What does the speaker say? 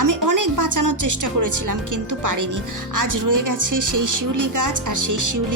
আমি অনেক বাঁচানোর চেষ্টা করেছিলাম কিন্তু পারিনি। আজ রয়ে গেছে সেই শিউলি গাছ, আর সেই শিউলি।